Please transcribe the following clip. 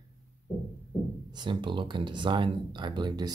Simple look and design. I believe this